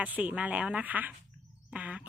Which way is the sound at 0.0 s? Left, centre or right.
Right.